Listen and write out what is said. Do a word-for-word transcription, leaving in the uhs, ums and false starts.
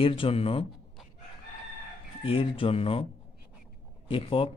এর জন্য এর জন্য এফ অফ।